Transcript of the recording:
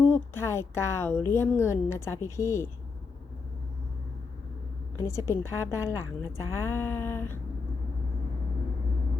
รูปถ่ายเก่าเลี่ยมเงินนะจ๊ะพี่ๆ อันนี้จะเป็นภาพด้านหลังนะจ๊ะ